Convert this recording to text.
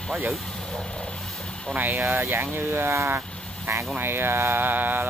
Quá dữ. Con này dạng như hàng con này.